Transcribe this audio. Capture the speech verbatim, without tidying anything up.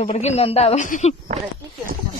Por aquí no han dado. Por aquí.